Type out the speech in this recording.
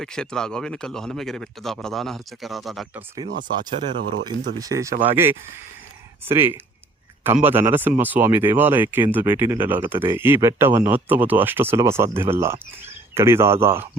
ಕ್ಷೇತ್ರ ಗೋವಿನಕಲ್ಲು ಹನುಮಗಿರಿ ಬೆಟ್ಟದ ಪ್ರಧಾನ ಅರ್ಚಕರಾದ ಡಾಕ್ಟರ್ ಶ್ರೀನಿವಾಸ ಆಚಾರ್ಯರವರು ಇಂದು ವಿಶೇಷವಾಗಿ ಶ್ರೀ ಕಂಬದ ನರಸಿಂಹಸ್ವಾಮಿ ದೇವಾಲಯಕ್ಕೆ ಇಂದು ಭೇಟಿ ನೀಡಲಾಗುತ್ತದೆ. ಈ ಬೆಟ್ಟವನ್ನು ಹತ್ತುವುದು ಅಷ್ಟು ಸುಲಭ ಸಾಧ್ಯವಲ್ಲ. ಕಡಿದಾದ.